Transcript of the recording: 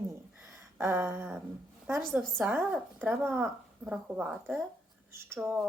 Ні. Перш за все, треба врахувати, що